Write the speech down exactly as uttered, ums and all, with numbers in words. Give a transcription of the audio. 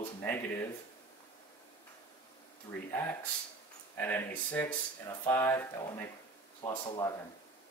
Negative three x, and then a six and a five, that will make plus eleven.